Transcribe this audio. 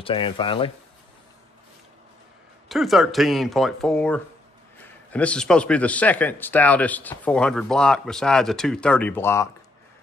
Stand finally. 213.4. And this is supposed to be the second stoutest 400 block besides a 230 block.